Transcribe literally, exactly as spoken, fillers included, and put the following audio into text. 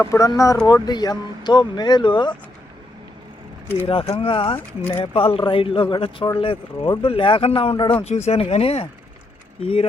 అప్పుడున్న రోడ్డు ఎంతో మేలు. ఈ రకంగా నేపాల్ రైడ్లో కూడా చూడలేదు. రోడ్డు లేకుండా ఉండడం చూశాను కానీ ఈ.